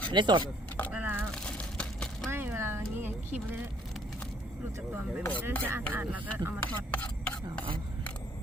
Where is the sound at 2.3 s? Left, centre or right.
Right.